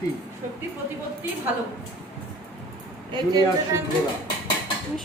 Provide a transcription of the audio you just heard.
শক্তি প্রতিপত্তি ভালো। জুনিয়র শুভ্ররা।